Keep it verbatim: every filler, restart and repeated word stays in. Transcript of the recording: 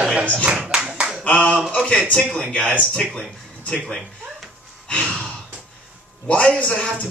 Ladies and gentlemen. Um, okay, tickling, guys. Tickling. Tickling. Why does it have to